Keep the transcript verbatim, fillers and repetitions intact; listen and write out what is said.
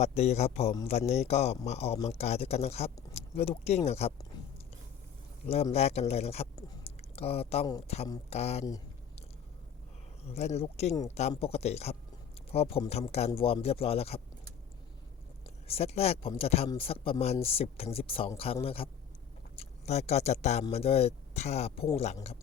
วัสดีครับผมวันนี้ก็มาออกกำลังกายด้วยกันนะครับด้วยลูกกลิ้งนะครับ เริ่มแรกกันเลยนะครับ ก็ต้องทำการ เล่นลูกกลิ้งตามปกติครับเพราะผมทำการวอร์มเรียบร้อยแล้วครับ เซตแรกผมจะทำสักประมาณ สิบถึงสิบสอง ครั้งนะครับ แล้วก็จะตามมาด้วยท่าพุ่งหลังครับ